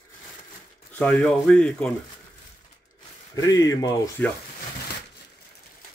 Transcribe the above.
Sai jo viikon riimaus ja.